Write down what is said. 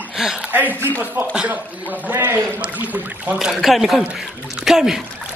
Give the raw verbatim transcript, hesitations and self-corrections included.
Hey, deep as fuck. Get up. Carry me, carry me, carry me.